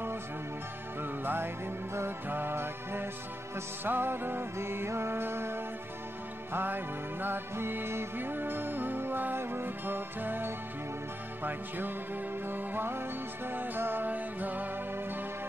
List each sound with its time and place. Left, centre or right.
1.0 s music: right
6.5 s music: right
12.4 s music: right